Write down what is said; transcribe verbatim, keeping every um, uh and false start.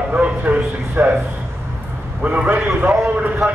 Military success, when the radio was all over the country.